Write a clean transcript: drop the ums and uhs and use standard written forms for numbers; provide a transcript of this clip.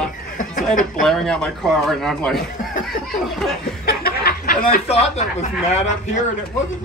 So I had it blaring out my car, and I'm like, and I thought that was Matt up here, and it wasn't.